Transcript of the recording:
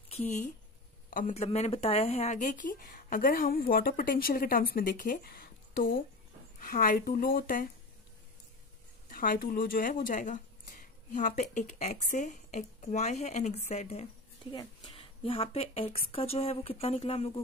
कि मतलब मैंने बताया है आगे कि अगर हम वाटर पोटेंशियल के टर्म्स में देखें तो high to low होता है, high to low जो है वो जाएगा। यहाँ पे एक एक्स है, एक वाई है एंड एक जेड है, ठीक है। यहाँ पे एक्स का जो है वो कितना निकला हम लोगों।